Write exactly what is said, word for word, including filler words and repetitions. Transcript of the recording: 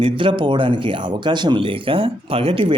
నిద్రపోవడానికి అవకాశం లేక పగటి.